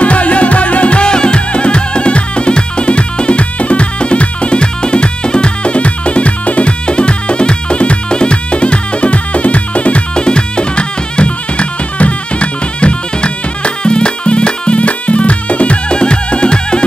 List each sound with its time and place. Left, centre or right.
0.0 s music: left
6.9 s music: left
10.1 s music: left
15.9 s music: left